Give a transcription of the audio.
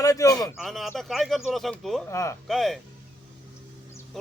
देऊ मग. आणि आता काय कर तुला सांगतो. हा. काय?